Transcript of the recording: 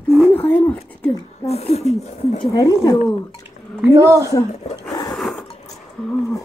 Миний хайр болчихжээ. Харин тийм. Йоо.